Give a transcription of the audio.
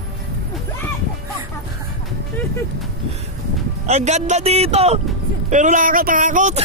Ang ganda dito! Pero nakakatakot!